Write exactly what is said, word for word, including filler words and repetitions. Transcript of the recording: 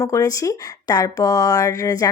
করেছি। তারপর।